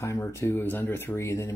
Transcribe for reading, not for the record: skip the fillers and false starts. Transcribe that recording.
Time or two, it was under 3, and then